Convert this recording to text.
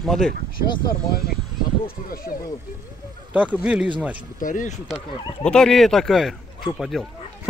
Модель. Сейчас нормально. А прошлый раз что было? Так вели, значит. Батарея что такая? Батарея такая. Что поделать?